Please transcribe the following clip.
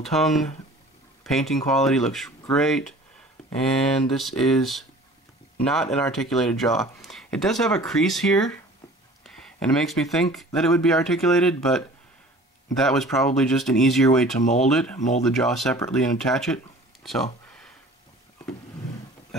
Tongue, painting quality looks great, and this is not an articulated jaw. It does have a crease here, and it makes me think that it would be articulated, but that was probably just an easier way to mold it, mold the jaw separately and attach it. So